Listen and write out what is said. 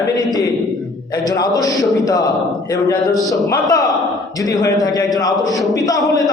ফ্যামিলিতে একজন আদর্শ পিতা এবং আদর্শ মাতা যদি হয়ে থাকে, একজন আদর্শ পিতা হলে।